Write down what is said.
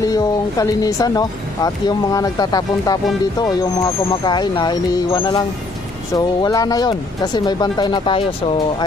Yung kalinisan, no? At yung mga nagtatapon-tapon dito, yung mga kumakain na iniiwan na lang. So wala na yon kasi may bantay na tayo. So.